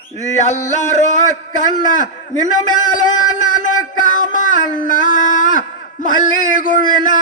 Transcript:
ಎಲ್ಲರೂ ಕಣ್ಣ ನಿನ್ನ ಮ್ಯಾಲ ನಾನು ಕಾಮಣ್ಣ ಮಲ್ಲಿಗುವಿನ.